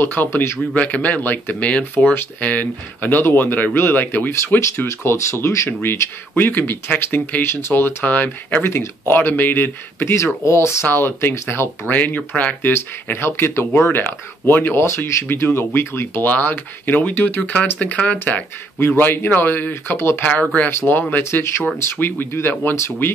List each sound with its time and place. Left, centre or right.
0.0 s speech: left
4.6 s speech: left
5.7 s speech: left
8.6 s speech: left
11.9 s speech: left
12.7 s speech: left
14.8 s speech: left
15.2 s speech: left
16.3 s speech: left
18.8 s speech: left
19.7 s speech: left
20.5 s speech: left
21.2 s speech: left